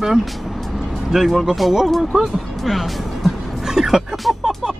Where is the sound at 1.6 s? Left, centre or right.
Centre.